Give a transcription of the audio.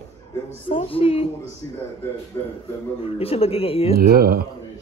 It was really cool to see that memory. Is she looking at you? Yeah.